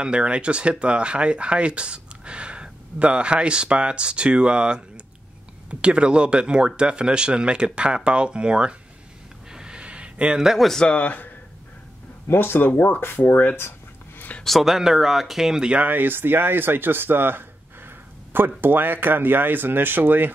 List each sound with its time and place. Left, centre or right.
0.0 s speech: right
9.5 s a sound: centre
11.0 s speech: left
12.3 s speech: left
13.6 s a sound: left
14.6 s speech: centre
15.8 s speech: right